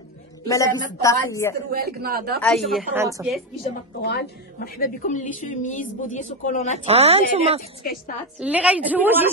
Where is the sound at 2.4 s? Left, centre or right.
Centre.